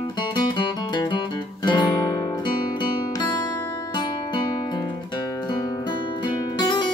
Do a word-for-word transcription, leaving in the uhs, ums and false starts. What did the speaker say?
(no speech)